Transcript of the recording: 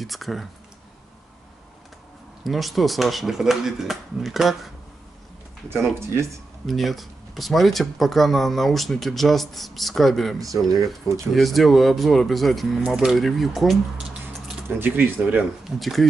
Бандитская. Ну что, Саша? Да подожди ты. Никак? У тебя ногти есть? Нет. Посмотрите пока на наушники Just с кабелем. Все, у меня это получилось. Я сделаю обзор обязательно на mobilereview.com. Антикризисный вариант. Антикризисный.